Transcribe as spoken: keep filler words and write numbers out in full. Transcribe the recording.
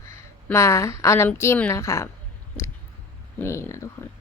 มาเอาน้ำจิ้มนะครับ นี่นะทุกคน